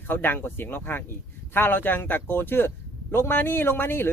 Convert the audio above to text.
เขาดังกว่าเสียงรอบข้างอีก ถ้าเราจะตะโกนชื่อลงมานี่ลงมานี่หรือ